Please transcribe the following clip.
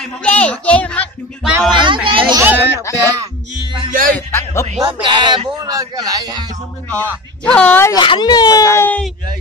Gì gì mà qua qua cái gì? Gì? Búp muốn lên cái lại hai xuống miếng ngò. Trời ơi, lạnh ơi.